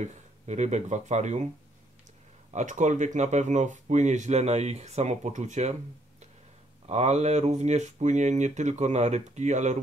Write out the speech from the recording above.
Rybek w akwarium. Aczkolwiek na pewno wpłynie źle na ich samopoczucie, ale również wpłynie nie tylko na rybki, ale